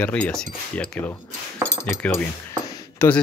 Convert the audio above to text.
Y así ya quedó bien. Entonces.